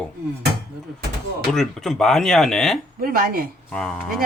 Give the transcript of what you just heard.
물을 붓고. 물을 좀 많이 하네. 물 많이 해. 아.